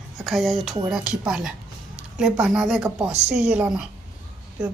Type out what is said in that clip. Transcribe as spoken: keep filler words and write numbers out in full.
အခါရရထိုရခိပါလာလေပါနာတဲ့ကပေါ်စီရလောနော်။